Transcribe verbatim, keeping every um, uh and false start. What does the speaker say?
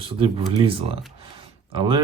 Сюди б влізла. Але.